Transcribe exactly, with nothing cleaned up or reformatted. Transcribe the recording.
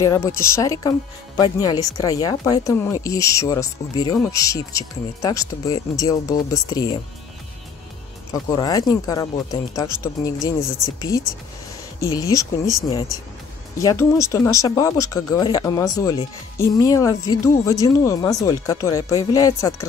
При работе с шариком поднялись края, поэтому мы еще раз уберем их щипчиками, так, чтобы дело было быстрее. Аккуратненько работаем, так, чтобы нигде не зацепить и лишку не снять. Я думаю, что наша бабушка, говоря о мозоли, имела в виду водяную мозоль, которая появляется от